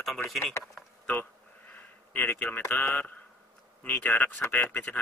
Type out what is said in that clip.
Tombol di sini. Tuh. Ini ada kilometer. Ini jarak sampai bensin.